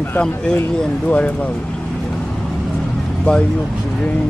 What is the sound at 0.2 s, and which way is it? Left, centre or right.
Speech, centre.